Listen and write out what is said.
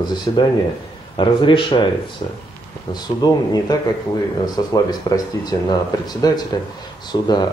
Заседание разрешается судом не так, как вы сослались, простите, на председателя суда.